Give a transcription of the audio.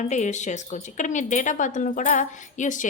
Use చేసుకోవచ్చు. ఇక్కడ మీరు డేట్ ఆఫ్ బర్త్లను కూడా యూస్.